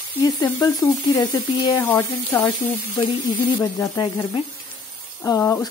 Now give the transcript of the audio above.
ये simple soup की recipe है, hot and sour soup बड़ी इजीली बन जाता है घर में।